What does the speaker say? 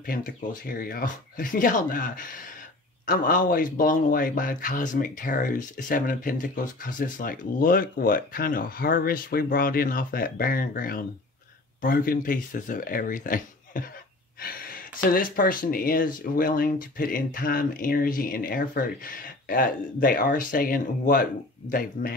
Pentacles here, y'all. Y'all know I'm always blown away by Cosmic Tarot's Seven of Pentacles, because it's like, look what kind of harvest we brought in off that barren ground. Broken pieces of everything. So this person is willing to put in time, energy, and effort. They are saying what they've